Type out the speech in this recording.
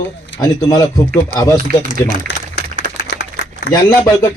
आणि तुम्हाला खूप खूप आभार सुद्धा तुमचे मानतो. यांना बळकट.